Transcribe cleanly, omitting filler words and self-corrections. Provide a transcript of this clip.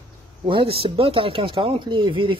وهذا السبه تاع 15 40 اللي.